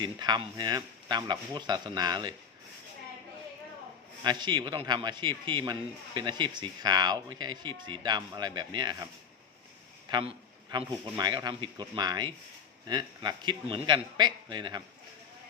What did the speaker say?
ศีลธรรมนะครับตามหลักพุทธศาสนาเลย อาชีพก็ต้องทำอาชีพที่มันเป็นอาชีพสีขาว ไม่ใช่อาชีพสีดำอะไรแบบนี้ครับ ทำถูกกฎหมายกับทำผิดกฎหมาย นะหลักคิดเหมือนกันเป๊ะเลยนะครับ